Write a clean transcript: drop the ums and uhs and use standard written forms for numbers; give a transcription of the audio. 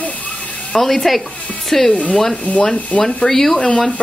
Only take two. One for you and one for